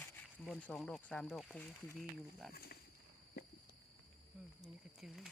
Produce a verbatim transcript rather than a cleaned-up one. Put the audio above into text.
บนสองดอกสามดอกพูคือวีอยู่ลูกหลาน อืมอันนี้ก็เจอ